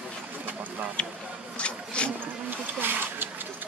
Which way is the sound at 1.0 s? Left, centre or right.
Left.